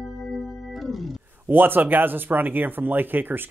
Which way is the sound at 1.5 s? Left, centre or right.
Right.